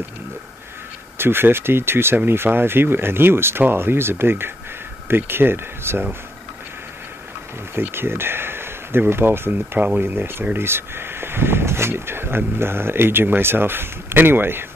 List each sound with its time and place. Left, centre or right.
1.1 s speech: right
7.7 s a sound: right
9.1 s speech: right